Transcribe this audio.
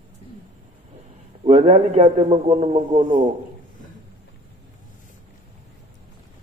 Wa dzalika te mengkono-mengkono.